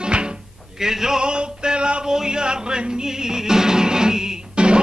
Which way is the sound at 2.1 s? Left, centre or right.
Right.